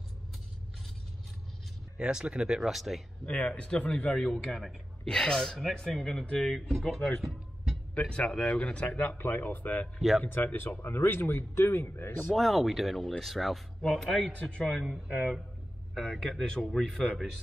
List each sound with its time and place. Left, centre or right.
2.0 s speech: centre
3.3 s speech: centre
4.1 s speech: centre
8.0 s speech: centre
9.2 s speech: left
9.9 s speech: centre
10.2 s speech: left
12.3 s speech: centre
14.2 s speech: centre
14.6 s speech: centre
15.0 s speech: centre
15.9 s speech: centre